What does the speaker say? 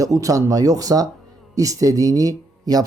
Utanma yoksa istediğini.